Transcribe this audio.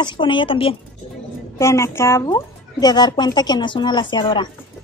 Así con ella también. Vean, me acabo de dar cuenta que no es una laseadora.